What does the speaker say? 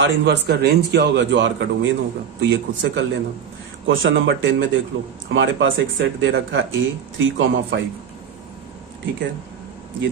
Are inverse का range क्या होगा, जो आर का डोमेन होगा, तो ये खुद से कर लेना। क्वेश्चन नंबर 10 में देख लो, हमारे पास एक सेट दे रखा ए 3, 5, ठीक है, ये।